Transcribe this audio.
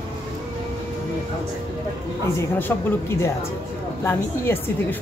এই যে এখানে সবগুলো কি দেওয়া আছে। আমি ESC থেকে।